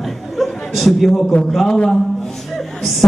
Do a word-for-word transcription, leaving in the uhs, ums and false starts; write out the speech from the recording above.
Щоб його кохала вся.